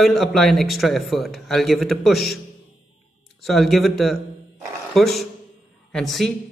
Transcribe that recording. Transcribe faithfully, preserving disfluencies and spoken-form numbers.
I will apply an extra effort. I'll give it a push. So I'll give it a push and see.